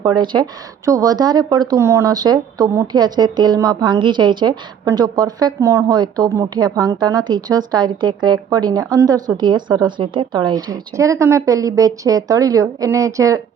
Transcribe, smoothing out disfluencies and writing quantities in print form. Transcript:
પડે છે. જો વધારે પડતું મોણ હશે તો મુઠિયા છે તેલમાં ભાંગી જાય છે, પણ જો પરફેક્ટ મોણ હોય તો મુઠિયા ભાંગતા નથી. જસ્ટ આ રીતે ક્રેક પડીને અંદર સુધી એ સરસ રીતે તળાઈ જાય છે. જ્યારે તમે પહેલી બેચ છે તળી લ્યો, એને જે.